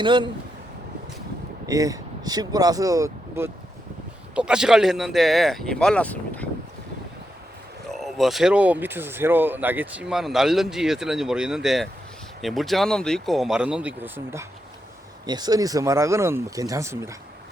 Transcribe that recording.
는 예, 심고 나서 뭐 똑같이 관리했는데 말랐습니다. 뭐 새로 밑에서 새로 나겠지만 날는지 어쩔는지 모르겠는데, 예, 멀쩡한 놈도 있고 마른 놈도 있고 그렇습니다. 예, 써니 스마라그는 뭐 괜찮습니다.